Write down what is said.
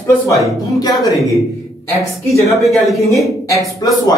Plus y। तो हम क्या करेंगे, x की जगह पे क्या लिखेंगे, x plus y।